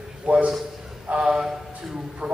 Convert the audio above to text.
Was to provide.